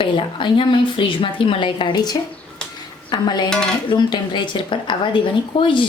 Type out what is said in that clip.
પહેલાં અહીંયા મેં ફ્રીજમાંથી મલાઈ કાઢી છે. આ મલાઈને રૂમ ટેમ્પરેચર પર આવવા દેવાની કોઈ જ.